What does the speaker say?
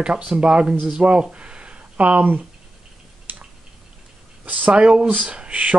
Up some bargains as well. Sales,